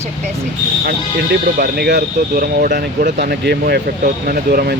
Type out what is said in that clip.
చెప్పేసి. అంటే ఇప్పుడు భరణి గారితో దూరం అవ్వడానికి కూడా తన గేమ్ ఎఫెక్ట్ అవుతుందని దూరం.